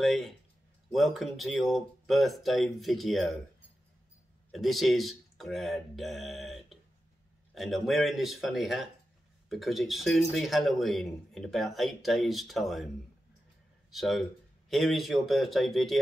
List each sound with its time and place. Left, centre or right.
0.0 s speech: centre
4.5 s speech: centre